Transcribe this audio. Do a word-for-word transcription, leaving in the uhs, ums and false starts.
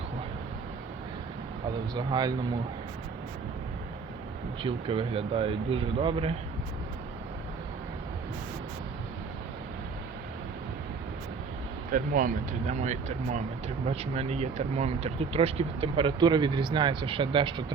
Але в загальному бджілки виглядають дуже добре. Термометр, де мої термометри? Бачу, в мене є термометр. Тут трошки температура відрізняється ще дещо.